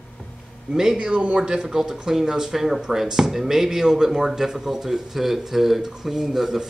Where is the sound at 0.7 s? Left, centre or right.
Right.